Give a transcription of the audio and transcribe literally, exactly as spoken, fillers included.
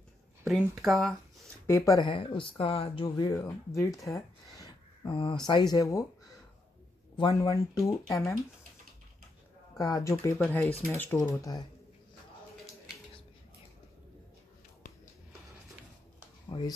Print का paper है उसका जो विड्थ है, साइज़ है वो one one two M M का जो पेपर है इसमें स्टोर होता है। और इस।